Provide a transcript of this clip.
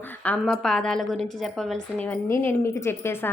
అమ్మ పాదాల గురించి చెప్పవలసినవన్నీ నేను మీకు చెప్పేశాను.